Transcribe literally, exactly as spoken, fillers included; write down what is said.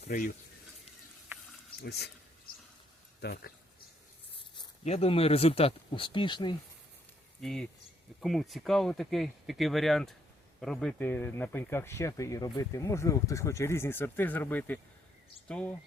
Краю. Ось так. Я думаю, результат успішний. І кому цікаво такий, такий варіант робити на пеньках щепи і робити, можливо, хтось хоче різні сорти зробити, то.